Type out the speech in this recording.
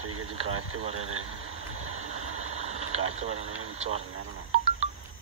കാറ്റ് പറയാതെ, കാറ്റ് പറയണമെങ്കിൽ എനിക്ക് ഉറങ്ങാനാണ്.